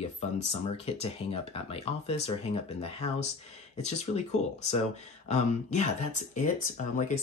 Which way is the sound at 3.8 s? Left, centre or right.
Left.